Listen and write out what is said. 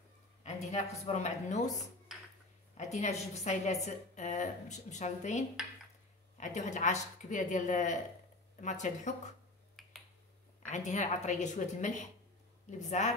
عندي هنا قزبر ومعدنوس، عندي هنا جوج بصيلات مشلضين، عندي واحد العاشق كبيرة ديال ماتشا الحك، عندي هنا العطريه شوية الملح، البزار.